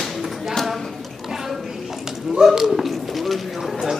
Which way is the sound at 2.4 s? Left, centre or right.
Centre.